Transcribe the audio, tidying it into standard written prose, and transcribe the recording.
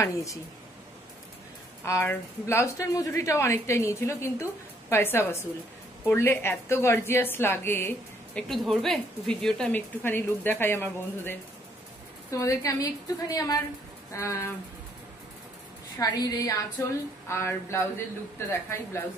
বানিয়েছি। আর ব্লাউজটার মজুরিটাও অনেকটাই নিয়েছিল, কিন্তু পয়সা ওসুল। পরলে এত গর্জিয়াস লাগে। একটু ধরবে ভিডিওটা, আমি একটুখানি লুক দেখাই আমার বন্ধুদের। তোমাদেরকে আমি একটুখানি আমার শাড়ির এই আঁচল আর ব্লাউজের লুকটা দেখাই। ব্লাউজ।